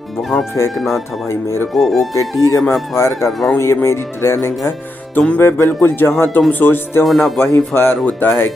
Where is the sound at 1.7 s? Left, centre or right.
Centre.